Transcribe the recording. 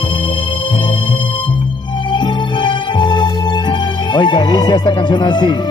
Oiga, dice esta canción así.